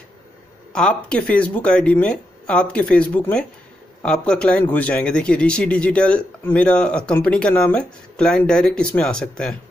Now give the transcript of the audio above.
आपके Facebook ID में, आपके फेसबुक में आपका क्लाइंट घुस जाएंगे। देखिए ऋषि डिजिटल मेरा कंपनी का नाम है, क्लाइंट डायरेक्ट इसमें आ सकते हैं।